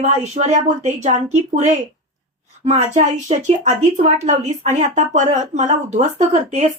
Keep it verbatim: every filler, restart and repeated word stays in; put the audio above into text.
तेव्हा ऐश्वर्या बोलते, जानकी पुरे, माझ्या आयुष्याची आधीच वाट लावलीस आणि आता परत मला उद्ध्वस्त करतेस.